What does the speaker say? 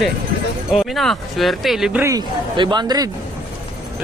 Oh, kami na. Swerte, libre. 500.